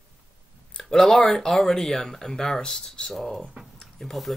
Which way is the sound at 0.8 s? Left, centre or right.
Centre.